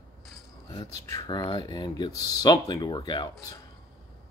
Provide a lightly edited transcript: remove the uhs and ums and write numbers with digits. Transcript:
Let's try and get something to work out.